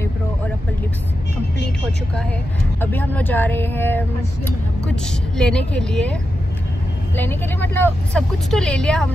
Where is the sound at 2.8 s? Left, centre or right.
Centre.